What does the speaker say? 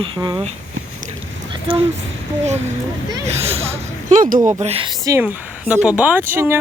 Угу. Потом вспомню. Ну добре, всім до побачення.